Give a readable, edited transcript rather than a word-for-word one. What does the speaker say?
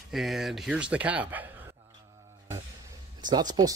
And here's the cab. It's not supposed